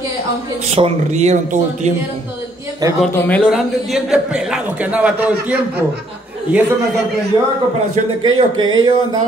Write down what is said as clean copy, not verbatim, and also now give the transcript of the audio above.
Aunque sonrieron todo el tiempo. El Gordomelo eran de dientes pelados que andaba todo el tiempo. Y eso me sorprendió en comparación de aquellos que ellos andaban.